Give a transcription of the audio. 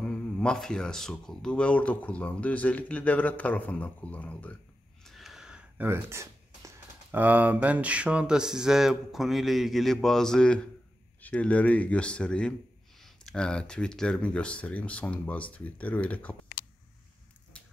Mafya sokuldu ve orada kullanıldı. Özellikle devlet tarafından kullanıldı. Evet. Ben şu anda size bu konuyla ilgili bazı şeyleri göstereyim. Tweetlerimi göstereyim. Son bazı tweetleri öyle kapat.